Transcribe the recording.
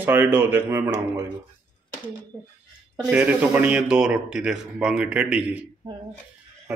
Side हो, देख मैं बनाऊंगा ये। ठीक है। तेरी तो बनी है दो रोटी, देख बांगी टेढ़ी ही। हाँ।